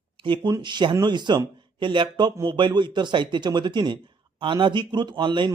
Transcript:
एकूण 96 इसम हे लॅपटॉप, मोबाईल व इतर साहित्याच्या मदतीने अनाधिकृत ऑनलाईन.